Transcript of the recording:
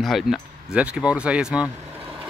Halt ein selbstgebautes, sag ich jetzt mal.